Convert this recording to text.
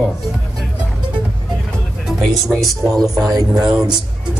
Base race qualifying rounds.